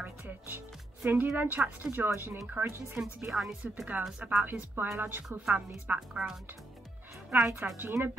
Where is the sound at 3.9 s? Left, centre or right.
Right.